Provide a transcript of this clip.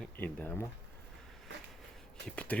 Йдемо. І потрібно.